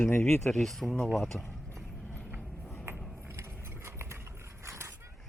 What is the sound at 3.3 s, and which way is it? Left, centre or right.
Vehicle, right.